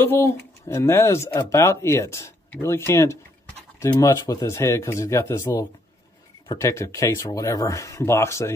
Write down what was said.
And that is about it. Really can't do much with his head because he's got this little protective case or whatever box that